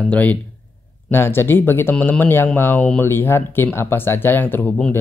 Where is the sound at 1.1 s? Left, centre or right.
Left.